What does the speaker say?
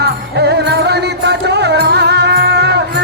ఏ Navanitha చోరా.